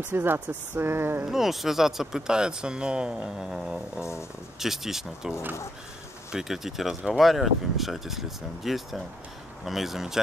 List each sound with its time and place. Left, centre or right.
0.0 s speech: right
1.2 s speech: centre
4.0 s speech: left
4.6 s speech: centre
6.3 s speech: centre